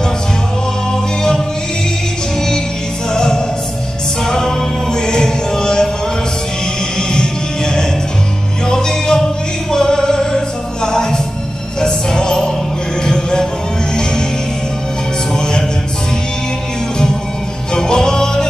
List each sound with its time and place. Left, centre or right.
3.1 s music: centre
7.0 s music: centre
15.3 s music: centre
17.7 s music: centre